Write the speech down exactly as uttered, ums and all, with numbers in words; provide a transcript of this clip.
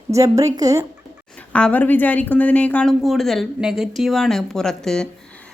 ജബ്രിക്ക് അവർ വിചാരിക്കുന്നതിനേക്കാളും കൂടുതൽ നെഗറ്റീവാണ് പുറത്ത്.